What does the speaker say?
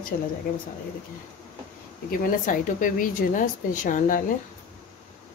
चला जाएगा मसाला। ये देखिए, क्योंकि मैंने साइडों पे भी जो है ना इस पर निशान डाले।